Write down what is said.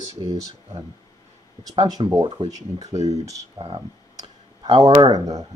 This is an expansion board which includes power and a